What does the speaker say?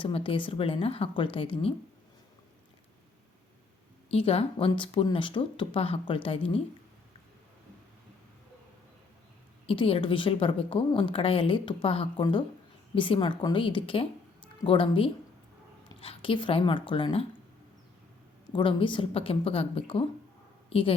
ಮತ್ತು ಹೆಸರುಬೇಳೆನ ಹಾಕ್ಕೊಳ್ತಾ ಇದ್ದೀನಿ. ಈಗ ಒಂದು ಸ್ಪೂನ್ನಷ್ಟು ತುಪ್ಪ ಹಾಕ್ಕೊಳ್ತಾ ಇದ್ದೀನಿ. ಇದು 2 ವಿಷಲ್ ಬರಬೇಕು. ಒಂದು ಕಡಾಯಲ್ಲಿ ತುಪ್ಪ ಹಾಕ್ಕೊಂಡು ಬಿಸಿ ಮಾಡಿಕೊಂಡು ಇದಕ್ಕೆ ಗೋಡಂಬಿ ಹಾಕಿ ಫ್ರೈ ಮಾಡ್ಕೊಳ್ಳೋಣ. ಗೋಡಂಬಿ ಸ್ವಲ್ಪ ಕೆಂಪಗಾಗಬೇಕು. ಈಗ.